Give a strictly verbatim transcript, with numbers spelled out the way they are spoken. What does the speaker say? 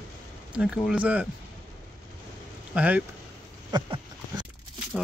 How cool is that? I hope.